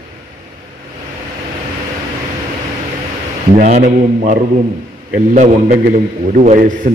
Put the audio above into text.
ജ്ഞാനവും അറിവും എല്ലാം ഉണ്ടെങ്കിലും ഒരു വയസ്സിന്.